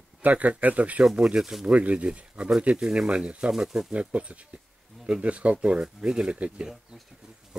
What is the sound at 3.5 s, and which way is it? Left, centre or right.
Speech, centre.